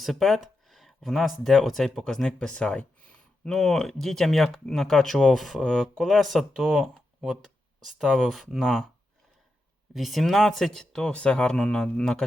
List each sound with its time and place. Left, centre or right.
0.0 s speech: centre
3.5 s speech: centre
7.2 s speech: centre
9.9 s speech: centre
11.1 s speech: left